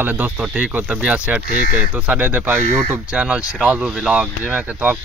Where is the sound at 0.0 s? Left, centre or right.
Right.